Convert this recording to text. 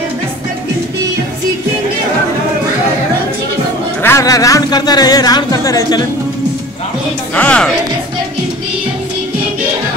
Round round करते रहिए, round करते रहिए, चलो। हाँ।